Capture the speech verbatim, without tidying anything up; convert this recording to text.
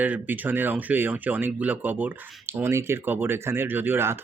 পিছনের অংশ, এই অংশে অনেকগুলো কবর, অনেকের কবর এখানে, যদিও রাত।